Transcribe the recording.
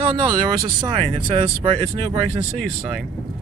No, there was a sign. It says it's New Bryson City sign.